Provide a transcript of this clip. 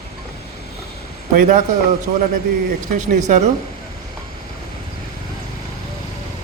పైదాకా చోలు అనేది ఎక్స్టెన్షన్ వేశారు.